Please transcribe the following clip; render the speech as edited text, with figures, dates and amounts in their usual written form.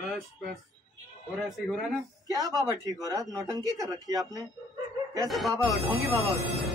बस बस हो रहा है, सही हो रहा है ना? क्या बाबा ठीक हो रहा है? नौटंकी कर रखी है आपने। कैसे बाबा हो, ढोंगी बाबा हो।